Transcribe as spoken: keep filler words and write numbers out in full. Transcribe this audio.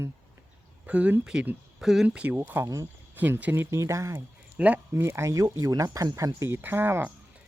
พื้นผิวพื้นผิวของหินชนิดนี้ได้ และมีอายุอยู่นับพันพันปีถ้า